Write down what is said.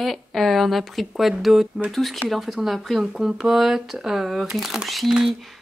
On a pris quoi d'autre? Bah, tout ce qui est là en fait, on a pris donc compote, riz sushi.